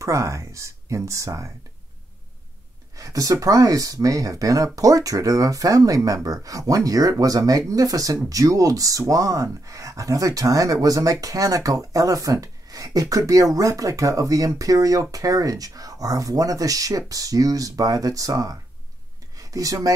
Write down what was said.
Surprise inside. The surprise may have been a portrait of a family member. One year it was a magnificent jeweled swan. Another time it was a mechanical elephant. It could be a replica of the imperial carriage or of one of the ships used by the Tsar. These are